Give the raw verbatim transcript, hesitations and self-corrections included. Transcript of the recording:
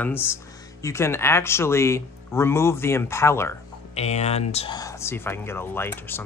You can actually remove the impeller, and let's see if I can get a light or something.